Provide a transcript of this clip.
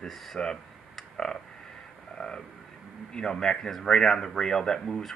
This mechanism right on the rail that moves.